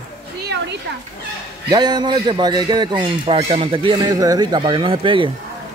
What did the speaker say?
Sí, ahorita. Ya, no le eche para que quede con, para que la mantequilla medio se derrita, para que no se pegue.